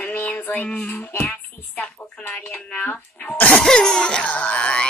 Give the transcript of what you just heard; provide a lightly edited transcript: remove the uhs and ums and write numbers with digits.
It means like nasty stuff will come out of your mouth.